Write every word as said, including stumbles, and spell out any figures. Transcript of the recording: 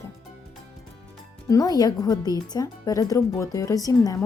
Ну, як годиться, перед роботою розімнемо.